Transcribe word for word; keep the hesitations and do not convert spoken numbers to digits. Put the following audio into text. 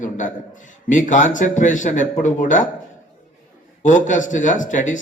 ఉండాలి. మీ కాన్సన్ట్రేషన్ ఎప్పుడు కూడా ఫోకస్డ్గా స్టడీస్.